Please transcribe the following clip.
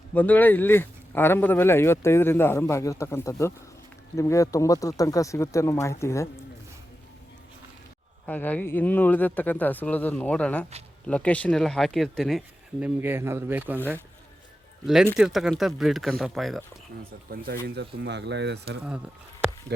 ಬಂಧುಗಳೇ, ಇಲ್ಲಿ ಆರಂಭದ ಬೆಲೆ 55ರಿಂದ ಆರಂಭ ಆಗಿರ್ತಕ್ಕಂಥದ್ದು, ನಿಮಗೆ 90ರ ತನಕ ಸಿಗುತ್ತೆ ಅನ್ನೋ ಮಾಹಿತಿ ಇದೆ. ಹಾಗಾಗಿ ಇನ್ನು ಉಳಿದಿರ್ತಕ್ಕಂಥ ಹಸುಗಳದ್ದು ನೋಡೋಣ. ಲೊಕೇಶನ್ ಎಲ್ಲ ಹಾಕಿರ್ತೀನಿ, ನಿಮಗೆ ಏನಾದರೂ ಬೇಕು ಅಂದರೆ. ಲೆಂತ್ ಇರ್ತಕ್ಕಂಥ ಬ್ರೀಡ್ ಕಣ್ರಪ್ಪ ಇದು. ಹಾಂ ಸರ್, ಪಂಚ ಗಿಂಚ ತುಂಬ ಅಗಲ ಇದೆ ಸರ್. ಹೌದು.